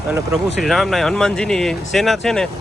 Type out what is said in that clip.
અને પ્રભુ શ્રી રામના હનુમાનજીની સેના છે ને.